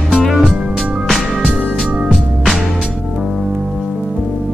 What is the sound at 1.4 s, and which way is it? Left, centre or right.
Music, right.